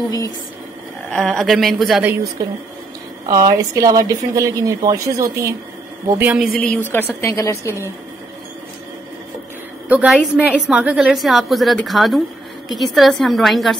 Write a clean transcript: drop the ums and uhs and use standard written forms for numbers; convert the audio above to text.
Weeks अगर मैं इनको ज़्यादा यूज़ करूँ। और इसके अलावा डिफरेंट कलर की नेल पॉलिशेज होती हैं, वो भी हम इजीली यूज़ कर सकते हैं कलर्स के लिए। तो गाइज मैं इस मार्कर कलर से आपको ज़रा दिखा दूं कि किस तरह से हम ड्राइंग कर।